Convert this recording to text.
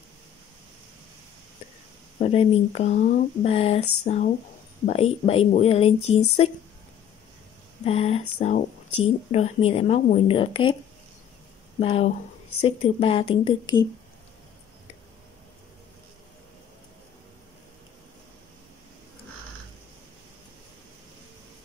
Ở đây mình có 3, 6, 7, 7 mũi là lên 9 xích. 3, 6, 9. Rồi mình lại móc mũi nửa kép vào xích thứ ba tính từ kim.